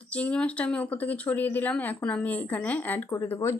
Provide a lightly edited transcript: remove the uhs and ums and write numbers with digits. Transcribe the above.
চিংড়ি মাছটা আমি ওপর থেকে ছড়িয়ে দিলাম। এখন আমি এখানে অ্যাড করে দেবো।